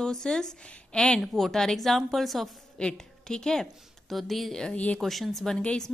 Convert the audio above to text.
And what are examples of it. ठीक है, तो ये क्वेश्चंस बन गए इसमें।